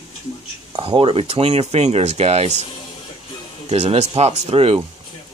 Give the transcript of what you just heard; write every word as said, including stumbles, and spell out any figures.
Hold it between your fingers, guys, because when this pops through,